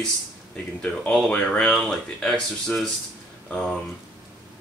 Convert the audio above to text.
He can do it all the way around like The Exorcist.